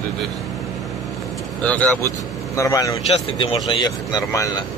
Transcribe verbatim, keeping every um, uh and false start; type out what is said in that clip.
Это когда будет нормальный участок, где можно ехать нормально.